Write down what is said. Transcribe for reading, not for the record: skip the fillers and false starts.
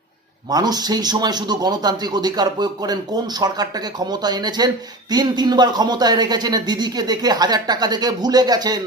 মানুষ সেই সময় শুধু গণতান্ত্রিক অধিকার প্রয়োগ করেন। কোন সরকারটাকে ক্ষমতা এনেছেন, তিনবার ক্ষমতায় রেখেছেন, দিদিকে দেখে 1000 টাকা দেখে ভুলে গেছেন।